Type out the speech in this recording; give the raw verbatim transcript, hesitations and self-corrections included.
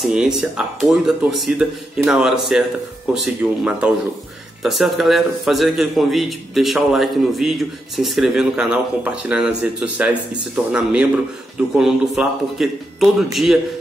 Paciência, apoio da torcida e na hora certa conseguiu matar o jogo. Tá certo, galera? Fazer aquele convite, deixar o like no vídeo, se inscrever no canal, compartilhar nas redes sociais e se tornar membro do Coluna do Fla, porque todo dia